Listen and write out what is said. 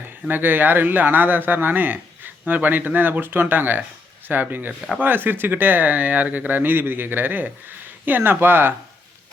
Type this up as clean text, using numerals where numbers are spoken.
எனக்கு யாரும் இல்லை, அனாதை சார், நானே இந்த மாதிரி பண்ணிகிட்டு இருந்தேன், என்னை பிடிச்சிட்டு வந்துட்டாங்க சார் அப்படின்னு கேட்டார். அப்புறம் சிரிச்சுக்கிட்டே யார் கேட்குறாரு, நீதிபதி கேட்குறாரு, என்னப்பா?